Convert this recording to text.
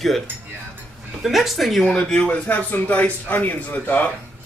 Good. The next thing you want to do is have some diced onions on the top.